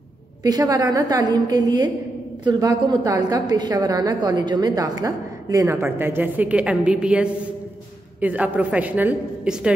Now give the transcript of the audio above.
पेशा वराना तालीम के लिए तुलबा को मुतल्लिका पेशा वराना कॉलेजों में दाखिला लेना पड़ता है, जैसे कि MBBS is a professional study।